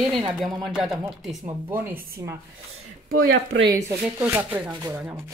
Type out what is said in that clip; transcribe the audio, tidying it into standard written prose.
Ieri ne abbiamo mangiata moltissimo, buonissima. Poi ha preso, che cosa ha preso ancora? Andiamo.